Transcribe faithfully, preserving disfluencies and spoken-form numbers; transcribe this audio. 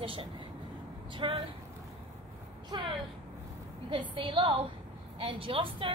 Position. Turn, turn. You can stay low and just turn.